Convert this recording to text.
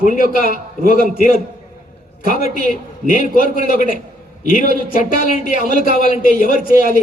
పుండు యొక్క రోగం తీరదు. కాబట్టి నేను కోరుకునేది ఒకటే, ఈరోజు చట్టాలంటే అమలు కావాలంటే ఎవరు చేయాలి?